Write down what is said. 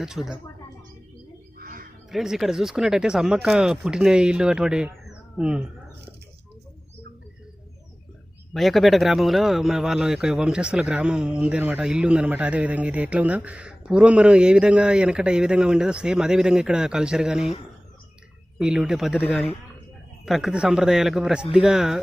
చూద్దాం. ఫ్రెండ్స్, ఇక్కడ చూసుకున్నట్టయితే సమ్మక్క పుట్టిన ఇల్లు అటువంటి బయ్యక్కపేట గ్రామంలో వాళ్ళ యొక్క వంశస్థుల గ్రామం ఉంది అనమాట, ఇల్లు ఉందన్నమాట. అదేవిధంగా ఇది ఎట్లా ఉందో పూర్వం మనం ఏ విధంగా వెనకట ఏ విధంగా ఉండేదో సేమ్ అదే విధంగా ఇక్కడ కల్చర్ కానీ వీళ్ళు ఉండే పద్ధతి కానీ ప్రకృతి సంప్రదాయాలకు ప్రసిద్ధిగా.